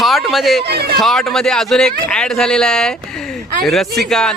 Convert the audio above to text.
Thought मध्ये अजून एक ऍड झालेला आहे, रसिका.